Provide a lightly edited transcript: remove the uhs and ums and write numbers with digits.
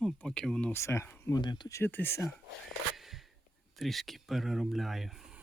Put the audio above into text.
Ну, поки воно все буде точитися, трішки переробляю.